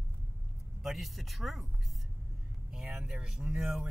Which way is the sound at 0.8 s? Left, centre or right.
Centre.